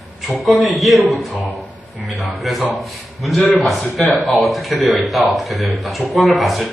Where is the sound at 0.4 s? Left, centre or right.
Centre.